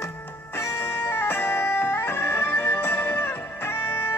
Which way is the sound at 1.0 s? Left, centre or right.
Left.